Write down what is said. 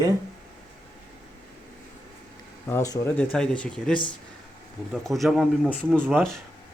Daha sonra detay da çekeriz. Burada kocaman bir mosumuz var.